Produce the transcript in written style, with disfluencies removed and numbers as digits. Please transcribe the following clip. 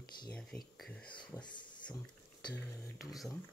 Qui avait que 72 ans.